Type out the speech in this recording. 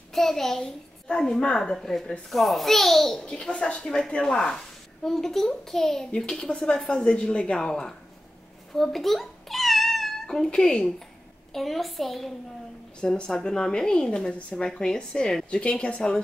3. Tá animada pra ir pra escola? Sim. O que que você acha que vai ter lá? Um brinquedo. E o que que você vai fazer de legal lá? Vou brincar. Com quem? Eu não sei o nome. Você não sabe o nome ainda, mas você vai conhecer. De quem que é essa